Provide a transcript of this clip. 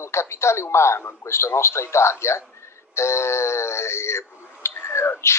Un capitale umano in questa nostra Italia.